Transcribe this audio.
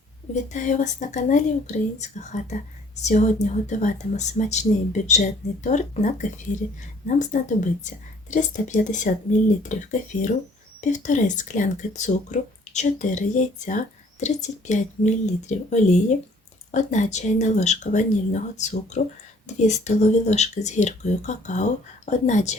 Вітаю вас на каналі Українська хата. Сьогодні готуватиму смачний бюджетний торт на кефірі. Нам знадобиться 350 мл кефіру, 1,5 склянки цукру, 4 яйця, 35 мл олії, 1 чайна ложка ванільного цукру, 2 столові ложки з гіркою какао, 1